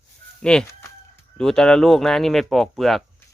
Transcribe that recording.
นี่ ดูแต่ละลูกนะนี่ไม่ปอกเปลือก